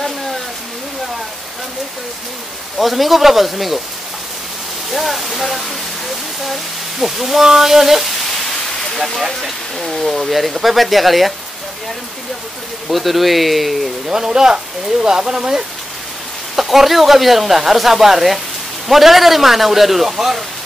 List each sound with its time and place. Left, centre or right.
2.8 s speech: centre
4.9 s speech: centre
6.4 s a sound: centre
8.9 s speech: centre
12.8 s speech: centre
14.0 s speech: centre
16.5 s speech: centre